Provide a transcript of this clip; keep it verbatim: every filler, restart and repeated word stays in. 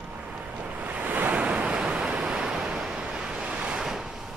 (no speech)